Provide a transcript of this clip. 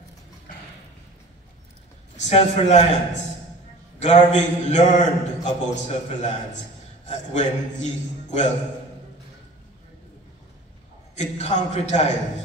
Self-reliance. Garvey learned about self-reliance when he, well, it concretized.